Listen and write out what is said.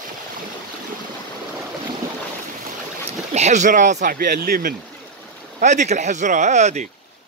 الحجرة صاحبي على اليمين، هذيك الحجرة هذيك.